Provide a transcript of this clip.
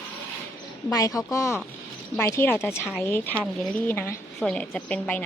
ใบเขาก็ ใบที่เราจะใช้ทำเยลลี่นะ ส่วนใหญ่จะเป็นใบ